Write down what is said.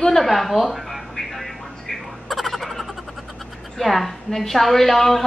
Na ba ako? Yeah, nag-shower lang ako.